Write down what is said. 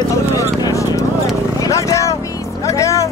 Knock down. Knock down.